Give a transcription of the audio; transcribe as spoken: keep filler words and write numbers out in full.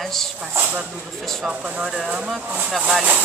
Participando do Festival Panorama, com um trabalho.